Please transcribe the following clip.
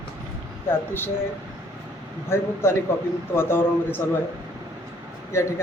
ते अतिशय भयमुक्त आणि कॉपीमुक्त वातावरणामध्ये चालू आहे. या ठिकाणी.